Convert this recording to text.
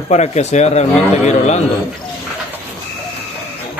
Para que sea realmente Girolando.